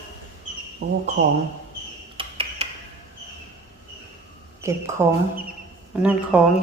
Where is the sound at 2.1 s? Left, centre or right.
Right.